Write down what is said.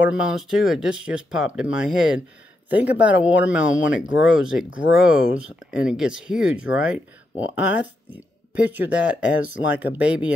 Watermelons too, it just popped in my head. Think about a watermelon when it grows. It grows and it gets huge, right? Well, I picture that as like a baby.